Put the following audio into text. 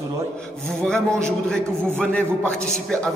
Vraiment, je voudrais que vous venez vous participer.